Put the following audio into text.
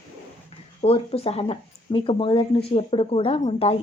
ఓర్పు, సహనం మీకు మొదటి నుంచి ఎప్పుడు కూడా ఉంటాయి.